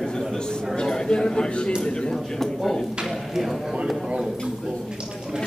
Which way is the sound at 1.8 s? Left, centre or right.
Left.